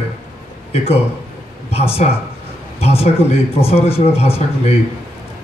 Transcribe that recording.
ଏକ ଭାଷାକୁ ନେଇ, ପ୍ରସାରଶୀଳ ଭାଷାକୁ ନେଇ।